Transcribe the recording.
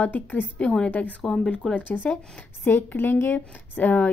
बहुत ही क्रिस्पी होने तक इसको हम बिल्कुल अच्छे से सेक लेंगे।